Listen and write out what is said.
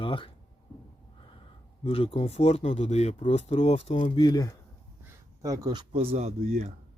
Дуже комфортно, додає простору в автомобілі. Також позаду є.